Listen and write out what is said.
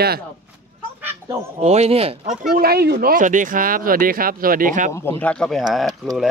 โอ้ยเนี่ย เอาครูไรอยู่เนาะ สวัสดีครับ สวัสดีครับ สวัสดีครับ ผมทักเข้าไปหาครูแล้ว